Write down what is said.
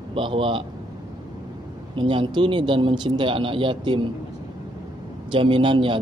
Bahwa menyantuni dan mencintai anak yatim jaminannya.